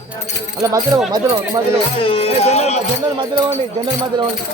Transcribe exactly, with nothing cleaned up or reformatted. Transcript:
అలా మధ్యలో మధ్యలో మధ్యలో ఏ, జెండా జెండాల మధ్యలో ఉండి, జెండాల మధ్యలో ఉండి.